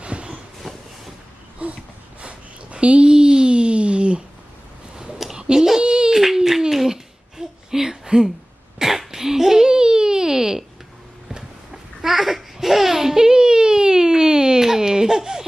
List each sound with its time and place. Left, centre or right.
0.0 s train: right
0.7 s vehicle: centre
1.6 s a sound: right
2.7 s speech: right
4.9 s a sound: centre
11.3 s babbling: centre